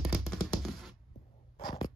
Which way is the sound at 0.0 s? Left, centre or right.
Centre.